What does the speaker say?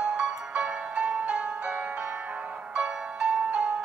(no speech)